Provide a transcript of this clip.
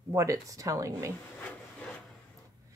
what it's telling me.